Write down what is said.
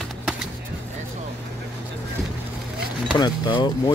Un conectado muy